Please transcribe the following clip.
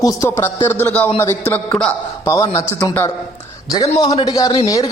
కూస్తో ప్రత్యర్థులుగా ఉన్న వ్యక్తులకు కూడా పవన్ నచ్చుతుంటాడు. జగన్మోహన్ రెడ్డి గారిని నేరుగా